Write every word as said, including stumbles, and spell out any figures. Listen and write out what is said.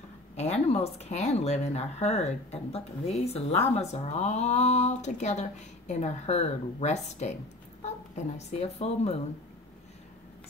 Animals can live in a herd, and look, these llamas are all together in a herd resting. Oh, and I see a full moon.